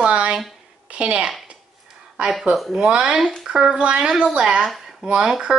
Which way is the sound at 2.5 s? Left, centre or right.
Centre.